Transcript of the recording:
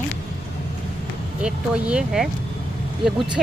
एक तो ये है, ये गुच्छे।